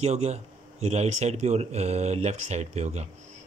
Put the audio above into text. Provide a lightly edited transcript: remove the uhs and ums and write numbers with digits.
क्या हो गया, राइट साइड पे और लेफ़्ट साइड पे होगा।